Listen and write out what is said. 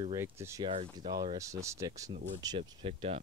Rake this yard, get all the rest of the sticks and the wood chips picked up.